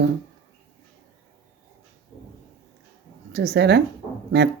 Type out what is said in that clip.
చూసారా, మెత్త.